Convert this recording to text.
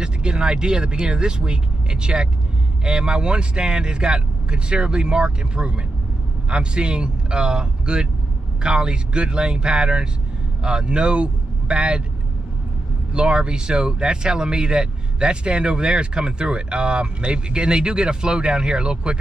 Just to get an idea at the beginning of this week and checked, and my one stand has got considerably marked improvement. I'm seeing good colonies, good laying patterns, no bad larvae, so that's telling me that that stand over there is coming through it. Maybe again, they do get a flow down here a little quicker.